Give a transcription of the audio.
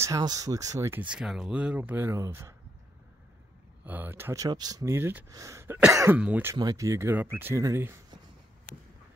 This house looks like it's got a little bit of touch-ups needed, which might be a good opportunity.